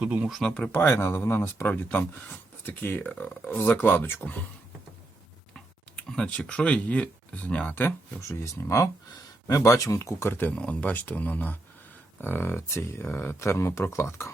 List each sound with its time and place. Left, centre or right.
0.0 s speech: right
0.4 s speech: centre
0.7 s speech: left
6.1 s speech: centre
8.3 s speech: left
10.2 s speech: left
10.5 s speech: left